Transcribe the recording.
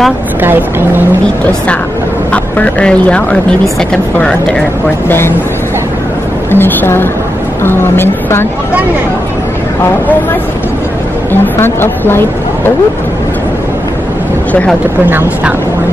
Guys, ay nandito sa upper area or maybe second floor of the airport. Then, ano siya, in front of Flight O. Not sure how to pronounce that one.